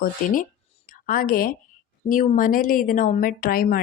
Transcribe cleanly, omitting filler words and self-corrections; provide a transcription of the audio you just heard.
ಹಾಗೆ ನೀವು ಮನೇಲಿ ಇದನ್ನು ಒಮ್ಮೆ ಟ್ರೈ ಮಾಡಿ.